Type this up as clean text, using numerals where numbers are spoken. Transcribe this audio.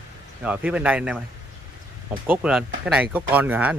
Rồi phía bên đây anh em ơi, một cốt lên. Cái này có con rồi hả anh?